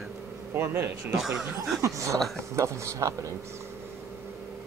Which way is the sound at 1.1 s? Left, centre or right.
Centre.